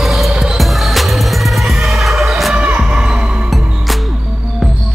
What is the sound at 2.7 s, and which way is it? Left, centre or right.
Music, centre.